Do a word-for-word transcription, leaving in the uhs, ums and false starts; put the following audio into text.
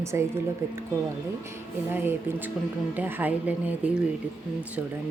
సైజులో పెట్టుకోవాలి. ఇలా వేయించుకుంటుంటే ఆయిల్ అనేది వీడుతుంది చూడండి.